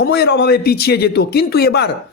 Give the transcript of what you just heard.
সময়ের অভাবে পিছিয়ে যেত। কিন্তু এবার